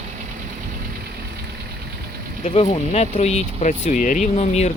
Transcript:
Двигун не троїть, працює рівномірно.